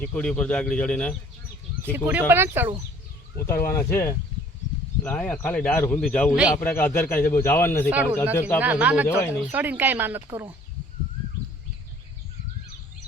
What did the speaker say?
ચીકુડી ઉપર જાગડી ચડીને ચીકુ ચીકુડી ઉપર નથી ચડવું. ઉતારવાના છે. એટલે અહીંયા ખાલી ડાર સુધી જવું છે. નહીં. આપણે કાંઈ અધર કાંઈ બહુ જવાનું નથી, કારણ કે અધર તો આપણે બહુ જવાય નહીં. ચડીને કાંઈ માનત કરું.